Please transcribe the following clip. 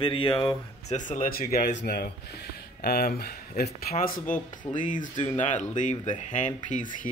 Video just to let you guys know, if possible, please do not leave the handpiece here.